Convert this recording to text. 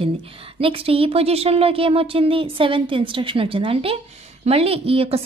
Next ఈ పొజిషన్లోకి ఏమొచ్చింది? Seventh instruction వచ్చింది. అంటే మళ్ళీ ఈ యొక్క